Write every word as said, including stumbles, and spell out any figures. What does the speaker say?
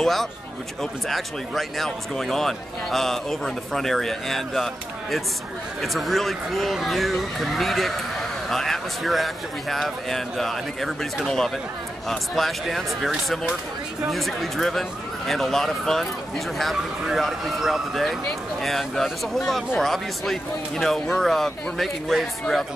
Out, which opens actually right now. It was going on uh, over in the front area, and uh, it's it's a really cool new comedic uh, atmosphere act that we have, and uh, I think everybody's going to love it. Uh, Splash Dance, very similar, musically driven, and a lot of fun. These are happening periodically throughout the day, and uh, there's a whole lot more. Obviously, you know, we're, uh, we're making waves throughout the